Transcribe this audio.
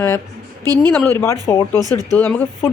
പിന്നെ നമ്മൾ ഒരുപാട് ഫോട്ടോസ് എടുത്തു. നമുക്ക് ഫുഡ്.